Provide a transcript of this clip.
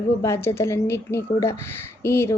బాధ్యతలన్నింటినీ కూడా ఈ.